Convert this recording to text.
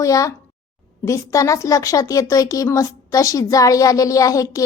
दिसतानाच लक्षात येतोय की मस्त अशी जाळी आलेली आहे.